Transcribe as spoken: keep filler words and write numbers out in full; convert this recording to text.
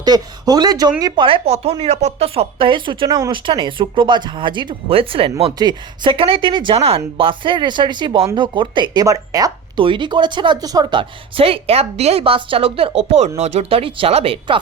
হুগলির জঙ্গিপাড়ায় পথ নিরাপত্তা সপ্তাহের সূচনা অনুষ্ঠানে শুক্রবার হাজির হয়েছিলেন মন্ত্রী। সেখানেই তিনি জানান, বাসের রেষারেষি বন্ধ করতে এবার অ্যাপ তৈরি করেছে রাজ্য সরকার। সেই অ্যাপ দিয়েই বাস চালকদের ওপর নজরদারি চালাবে ট্রাফিক।